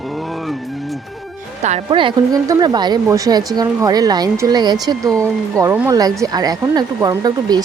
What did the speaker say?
তারপরে এখন কিন্তু আমরা বাইরে বসে আছি, কারণ ঘরে লাইন চলে গেছে, তো গরমও লাগছে। আর এখন না একটু গরমটা একটু বেশি।